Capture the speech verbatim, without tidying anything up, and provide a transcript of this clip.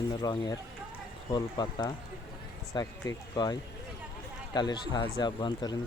রঙের ফুল পাতা চাকচিক্যময় টালির সাহায্যে অভ্যন্তরীণ।